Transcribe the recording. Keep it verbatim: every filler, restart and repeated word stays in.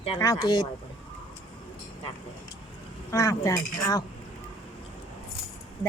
จานละ อ้าวเกด สามร้อย กัดเลย อ้าวจ้ะเอา